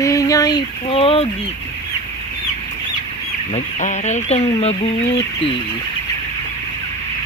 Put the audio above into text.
Niya'y pogi. Mag-aral kang mabuti.